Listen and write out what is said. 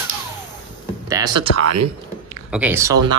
There's a ton. Okay, so now